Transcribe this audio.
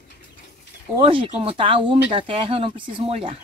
Hoje, como tá úmida a terra, eu não preciso molhar.